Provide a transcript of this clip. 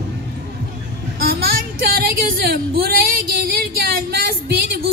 Aman Karagöz'üm, buraya gelir gelmez beni bu